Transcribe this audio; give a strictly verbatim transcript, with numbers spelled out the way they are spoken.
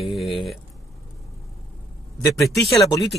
Eh, desprestigia la política.